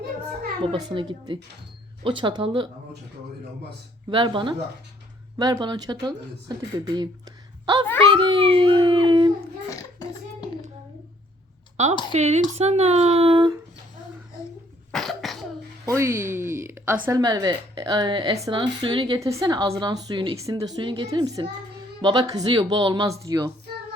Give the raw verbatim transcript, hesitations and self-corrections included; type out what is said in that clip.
Babasına gitti. O çatalı Ama o çatal öyle olmaz. Ver bana. Bırak. Ver bana o çatalı. Evet. Hadi bebeğim. Aferin. Aferin sana. Oy, Asel Merve, e, Esra'nın suyunu getirsene. Azra'nın suyunu. İkisinin de suyunu getirir misin? Baba kızıyor, bu olmaz diyor.